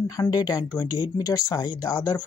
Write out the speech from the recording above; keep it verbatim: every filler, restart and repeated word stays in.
hundred twenty-eight meters high, the other.